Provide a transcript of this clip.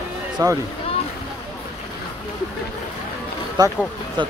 Sauri. Taco.